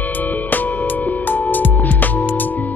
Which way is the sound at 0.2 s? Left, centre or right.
Left.